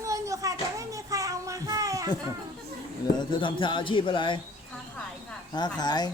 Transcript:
เงินอยู่ค่ะแต่ไม่มีใครเอามาให้อะค่ะ เหรอเธอทำอาชีพอะไร ค้าขายค่ะ ค้าขาย